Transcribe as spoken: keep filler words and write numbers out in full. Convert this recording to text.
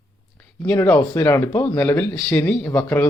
ഇങ്ങനൊരു അവസ്ഥയിലാണിപ്പോൾ നിലവിൽ ശനി വക്രഗതി.